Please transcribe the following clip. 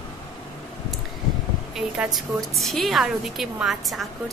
এই কাজ করছি। আর ওদিকে মা চা করছে।